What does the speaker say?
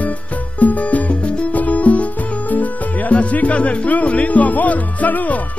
Y a las chicas del club Lindo Amor, un saludo.